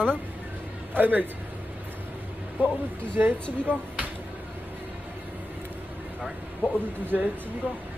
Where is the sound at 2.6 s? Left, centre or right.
Right.